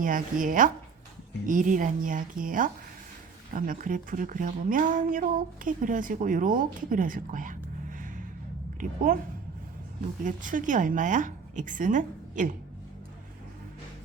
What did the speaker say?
이야기예요? 1이란 이야기예요. 그러면 그래프를 그려보면 이렇게 그려지고 이렇게 그려질 거야. 그리고 여기가 축이 얼마야? x는 1.